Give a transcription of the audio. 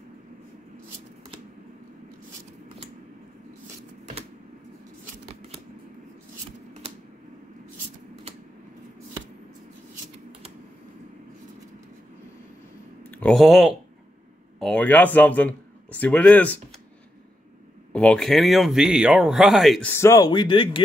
Oh, we got something. Let's see what it is. Volcanion V. All right. So we did